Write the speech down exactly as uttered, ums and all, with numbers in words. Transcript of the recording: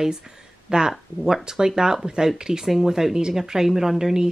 That worked like that without creasing, without needing a primer underneath.